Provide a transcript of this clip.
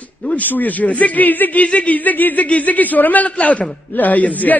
دوي بشوية شوية. زقي زقي زقي زقي زقي زقي شورى ما طلعوا تبا. لا هي مزيان.